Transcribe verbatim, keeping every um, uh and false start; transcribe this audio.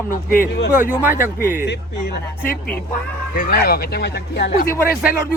หนึ่งปีเพื่ออยู่มาจากปี สิบปีละ สิบปีป้า ถึงไล่ออกก็จังมาจังเที่ยแล้ว กูสิบ่ได้ใส่รถ